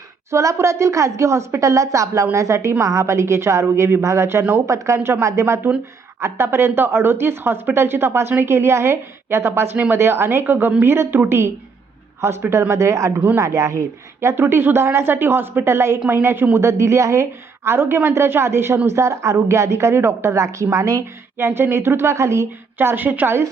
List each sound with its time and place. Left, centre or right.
0.3 s a woman's voice: right
16.6 s a woman's voice: right
21.3 s speech: right
22.8 s a woman's voice: right